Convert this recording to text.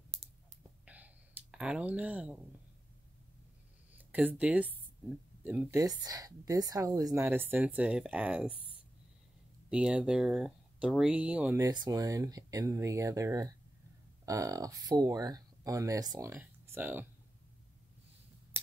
I don't know. Because this hoe is not as sensitive as the other three on this one and the other four on this one. So.